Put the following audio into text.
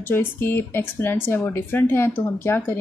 जो इसकी एक्सपोनेंट्स हैं वो डिफरेंट हैं, तो हम क्या करें?